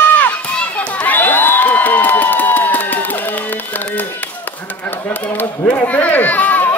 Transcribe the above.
Dari anak-anak Kontrol.